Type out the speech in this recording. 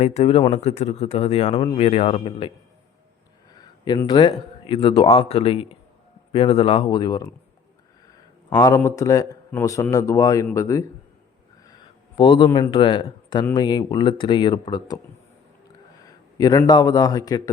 தவிர வணக்கத்திற்கு தகுதியானவன் வேறு யாரும் இல்லை என்ற இந்த துஆக்களை பேணுதலாக ஓதி வரணும். ஆரம்பத்தில் நம்ம சொன்ன துஆ என்பது போதும் என்ற தன்மையை உள்ளத்திலே ஏற்படுத்தும். இரண்டாவதாக கேட்ட